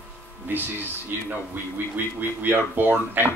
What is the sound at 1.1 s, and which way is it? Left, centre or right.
Speech, right.